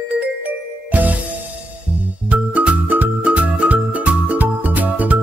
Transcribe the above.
(no speech)